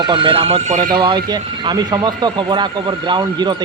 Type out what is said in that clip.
মেরামত করে দেওয়া হয়েছে। আমি সমস্ত খবরাখবর গ্রাউন্ড জিরো।